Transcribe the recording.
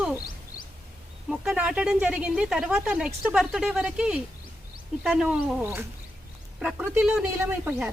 మొక్క నాటడం జరిగింది. తర్వాత నెక్స్ట్ బర్త్డే వరకు తను ప్రకృతిలో నీలమైపోయారు.